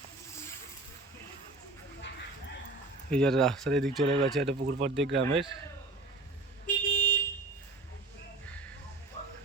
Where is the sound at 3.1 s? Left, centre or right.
Centre.